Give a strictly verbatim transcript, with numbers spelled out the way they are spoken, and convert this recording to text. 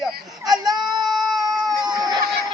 Allah.